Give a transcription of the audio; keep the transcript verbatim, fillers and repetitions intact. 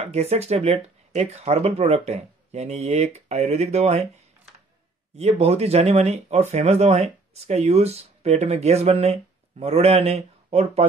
Gasex tablet एक herbal product है, यानी ये एक आयुर्वेदिक दवा है। ये बहुत ही जानी मानी और फेमस दवा है। इसका यूज़ पेट में गैस बनने, मरोड़े आने और।